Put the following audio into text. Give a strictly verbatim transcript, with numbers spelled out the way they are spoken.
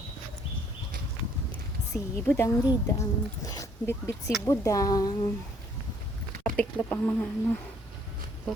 Si Budang Didang. Bit-bit si Budang. Patiklop ang mga ano.